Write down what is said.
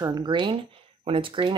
Turn green. When it's green,